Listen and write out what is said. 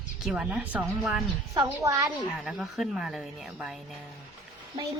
กี่วันนะ2 วัน 2 วัน แล้วก็ขึ้นมาเลยเนี่ยใบหนึ่ง ใบ